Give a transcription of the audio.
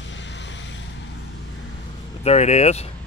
There it is.